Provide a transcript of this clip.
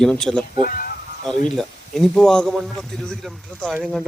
ചിലപ്പോൾ അറിയില്ല. ഇനിയിപ്പോൾ വാഗമണ്ണ് 10-20 കിലോമീറ്റർ താഴെ കണ്ട്.